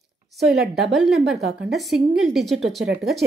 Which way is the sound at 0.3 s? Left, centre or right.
Centre.